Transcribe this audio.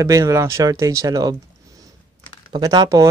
Sabihin walang shortage sa loob. Pagkatapos,